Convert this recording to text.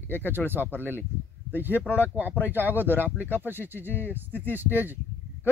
एकाच वेळेस वापरलेली. तर हे प्रॉडक्ट वापरायच्या अगोदर आपली कपाशीची जी स्थिती, स्टेज.